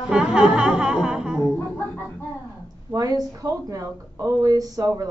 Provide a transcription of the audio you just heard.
Why is cold milk always so reliable?